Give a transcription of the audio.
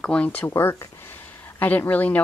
going to work. I didn't really know.